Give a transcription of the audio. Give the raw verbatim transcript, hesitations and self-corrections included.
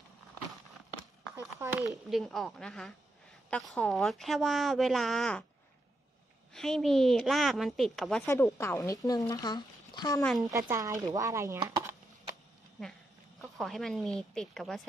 ค่อยๆดึงออกนะคะ แต่ขอแค่ว่าเวลา ให้มีรากมันติดกับวัสดุเก่านิดนึงนะคะ ถ้ามันกระจายหรือว่าอะไรเงี้ย นะก็ขอให้มันมีติดกับวัส